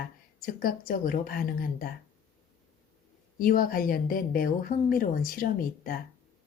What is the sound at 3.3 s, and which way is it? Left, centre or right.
A woman's voice, left.